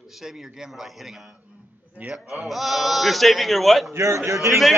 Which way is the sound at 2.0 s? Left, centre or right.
Right.